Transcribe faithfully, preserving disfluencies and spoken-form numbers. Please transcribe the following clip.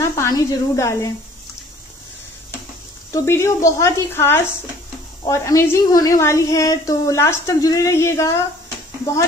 पानी जरूर डालें। तो वीडियो बहुत ही खास और अमेजिंग होने वाली है, तो लास्ट तक जुड़े रहिएगा। बहुत।